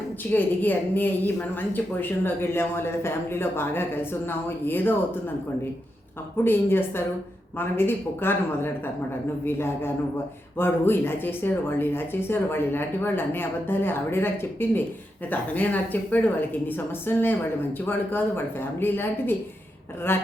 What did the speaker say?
మంచిగా ఎదిగి అన్నీ అయ్యి మనం మంచి పొజిషన్లోకి వెళ్ళామో లేదా ఫ్యామిలీలో బాగా కలిసి ఉన్నామో ఏదో అవుతుంది అనుకోండి. అప్పుడు ఏం చేస్తారు, మన మీద పుకార్లు మొదలెడతారు అనమాట. నువ్వు ఇలాగా, నువ్వు వాడు ఇలా చేశాడు, వాళ్ళు ఇలా చేశారు, వాళ్ళు ఇలాంటి వాళ్ళు, అన్నీ అబద్ధాలే, ఆవిడే నాకు చెప్పింది, లేకపోతే అతనే నాకు చెప్పాడు, వాళ్ళకి ఇన్ని సమస్యలున్నాయి, వాళ్ళు మంచివాళ్ళు కాదు, వాళ్ళ ఫ్యామిలీ ఇలాంటిది.